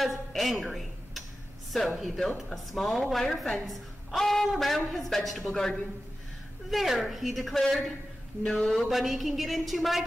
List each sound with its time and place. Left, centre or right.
0.0 s a woman's voice: centre
8.5 s a sound: centre
8.8 s a woman's voice: centre